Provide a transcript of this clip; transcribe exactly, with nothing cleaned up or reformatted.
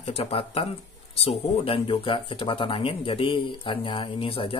Kecepatan, suhu, dan juga kecepatan angin. Jadi hanya ini saja.